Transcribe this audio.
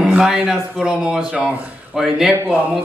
マイナスプロモーション。おい、猫はも。